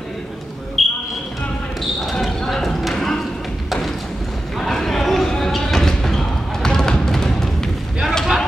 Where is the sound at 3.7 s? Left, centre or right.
Centre.